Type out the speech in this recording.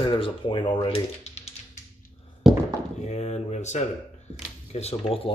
There's a point already. And we have a 7. Okay, so both